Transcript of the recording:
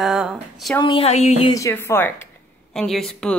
Show me how you use your fork and your spoon.